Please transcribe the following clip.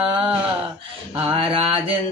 ఆరాధించ.